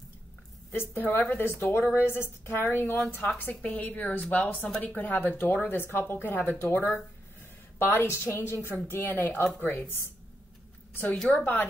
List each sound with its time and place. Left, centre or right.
0.7 s a woman's voice: left; by 4.9 s centre
4.9 s a woman's voice: left
11.2 s speech: left